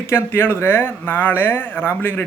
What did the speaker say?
ಅಂತ ಹೇಳಿದ್ರೆ ನಾಳೆ ರಾಮಲಿಂಗ.